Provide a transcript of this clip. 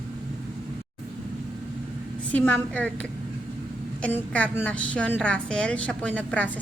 Si Ma'am Encarnacion Russell, siya po yung nag-process.